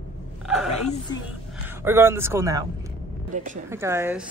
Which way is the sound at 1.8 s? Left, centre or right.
Centre.